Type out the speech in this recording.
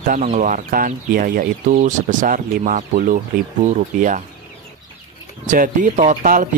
Kita mengeluarkan biaya itu sebesar Rp50.000. Jadi total